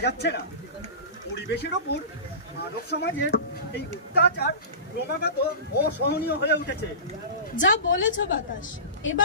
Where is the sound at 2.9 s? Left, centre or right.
Left.